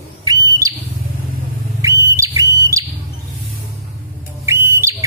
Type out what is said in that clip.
(no speech)